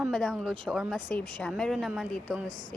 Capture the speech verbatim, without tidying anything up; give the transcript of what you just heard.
Ma-download siya or ma-save siya, meron naman ditong.